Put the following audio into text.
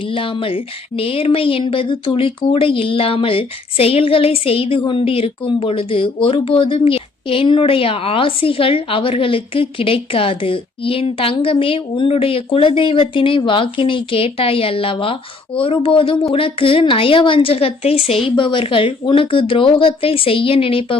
இல்லாமல், நேர்மை என்பது துளி கூட இல்லாமல் செயல்களை செய்து கொண்டு இருக்கும் பொழுது ஒருபோதும் என்னுடைய ஆசிகள் அவர்களுக்கு கிடைக்காது. என் தங்கமே, உன்னுடைய குலதெய்வத்தினை வாக்கினை கேட்டாய் அல்லவா? ஒருபோதும் உனக்கு நயவஞ்சகத்தை செய்பவர்கள், உனக்கு துரோகத்தை செய்ய நினைப்ப.